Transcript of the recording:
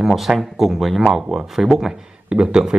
Màu xanh cùng với cái màu của Facebook này, cái biểu tượng Facebook.